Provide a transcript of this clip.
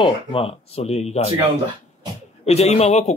まあ、それ以外。違うんだ。じゃあ今はこ